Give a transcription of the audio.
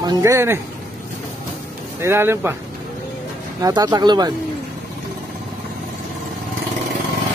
Mangga yan eh. Sa ilalim pa. Natatakloban.